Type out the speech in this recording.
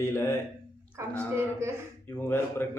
தெரியல. காமிச்சிட்டே இருக்கு. இவங்க வேறு.